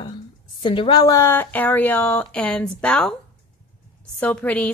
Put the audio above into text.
Cinderella, Ariel, and Belle. So pretty.